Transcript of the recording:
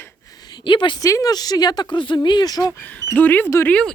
І постійно ж, я так розумію, що дурів, дурів.